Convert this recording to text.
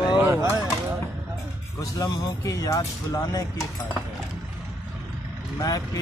कुछ लम्हों की याद भुलाने की खातिर मैं।